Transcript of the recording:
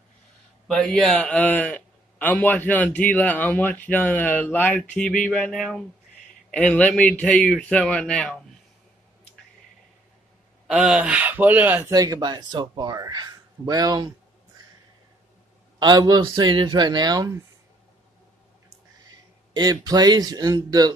But yeah, I'm watching on DLive. I'm watching on live TV right now. And let me tell you something right now. What do I think about it so far? Well, I will say this right now. It plays in the